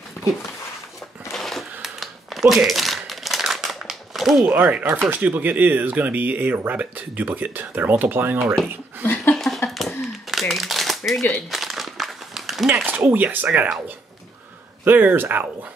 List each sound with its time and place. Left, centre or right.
1.3 s crumpling: centre
4.6 s speech: right
9.0 s a sound: left
9.3 s a sound: centre
10.5 s shuffling cards: centre
11.5 s crumpling: centre
12.8 s speech: right
14.9 s speech: right